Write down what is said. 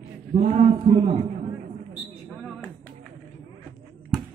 12-16।